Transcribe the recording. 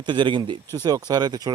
జరిగింది. చూసే ఒకసారి అయితే చూడండి.